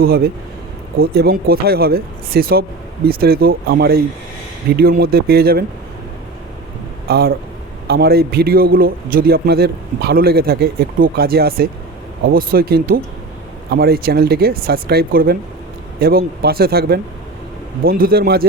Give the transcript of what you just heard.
হবে এবং কোথায় হবে সেসব বিস্তারিত আমার এই ভিডিওর মধ্যে পেয়ে যাবেন। আর আমার এই ভিডিওগুলো যদি আপনাদের ভালো লেগে থাকে, একটু কাজে আসে, অবশ্যই কিন্তু আমার এই চ্যানেলটিকে সাবস্ক্রাইব করবেন এবং পাশে থাকবেন বন্ধুদের মাঝে।